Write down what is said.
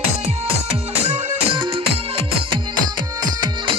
(no speech)